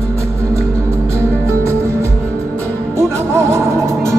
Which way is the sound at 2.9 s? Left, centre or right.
Right.